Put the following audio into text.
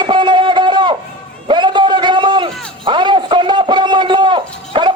ప్రణయ గారు, వెనదూరు గ్రామం, ఆర్ఎస్ కొండాపురం మండలం, కడప.